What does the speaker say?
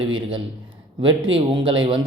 பெறுவீர்கள். வெற்றி உங்களை வந்து.